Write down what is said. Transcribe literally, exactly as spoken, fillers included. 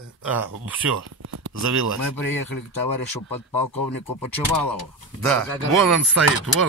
А, все, завелась. Мы приехали к товарищу подполковнику Почивалову. Да, вон он стоит, вон.